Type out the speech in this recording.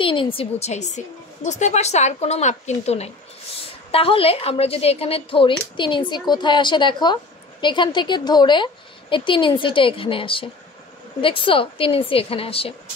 3 ইঞ্চি বুঝাইছি, বুঝতে পারছো? আর কোনো মাপ কিন্তু নাই। তাহলে আমরা যদি এখানে ধরি 3 ইঞ্চি কোথায় আসে দেখো, এখান থেকে ধরে এই 3 ইঞ্চিটা এখানে আসে, দেখছো? 3 ইঞ্চি এখানে আসে।